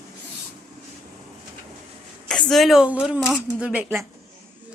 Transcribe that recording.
Kız öyle olur mu? Dur bekle.